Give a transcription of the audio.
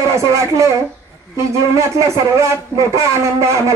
असं वाटलं की जीवनातला सर्वात मोठा आनंद आम्हाला.